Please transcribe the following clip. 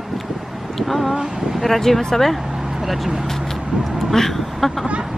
O, radzimy sobie? Radzimy.